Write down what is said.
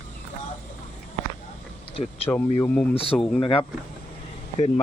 จุดชมวิวมุมสูงนะครับ ขึ้นมา